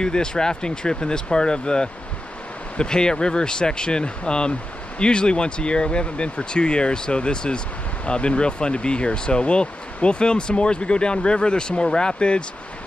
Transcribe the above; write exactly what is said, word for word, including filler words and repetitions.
Do this rafting trip in this part of the, the Payette River section, um, usually once a year. We haven't been for two years, so this has uh, been real fun to be here. So we'll, we'll film some more as we go down river. There's some more Rapids.